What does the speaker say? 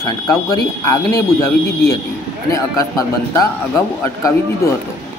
છંટકાવ કરી આગને બુઝાવી દીધી હતી અને અકસ્માત બનતા અગાઉ અટકાવી દીધો હતો.